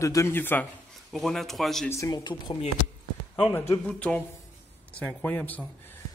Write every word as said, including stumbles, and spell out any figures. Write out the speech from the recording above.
De deux mille vingt, Orona trois G, c'est mon tout premier. Ah, on a deux boutons. C'est incroyable ça.